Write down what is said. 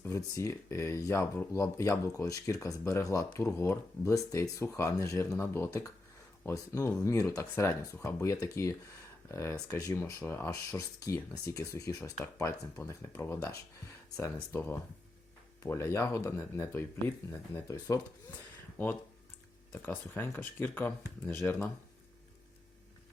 В руці яблуко, шкірка зберегла тургор, блистить, суха, нежирна на дотик. Ось, ну, в міру так середньо суха, бо є такі, скажімо, що аж шорсткі, настільки сухі, що ось так пальцем по них не проведеш. Це не з того поля ягода, не той плід, не той сорт. От така сухенька шкірка, нежирна.